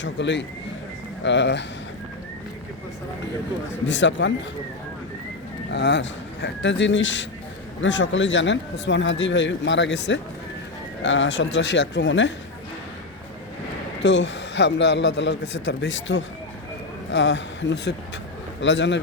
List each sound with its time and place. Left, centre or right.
0.0 s speech: left
3.8 s speech: left
5.7 s speech: left
14.0 s speech: left